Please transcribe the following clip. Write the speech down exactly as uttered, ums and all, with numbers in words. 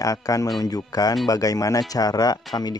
Akan menunjukkan bagaimana cara kami di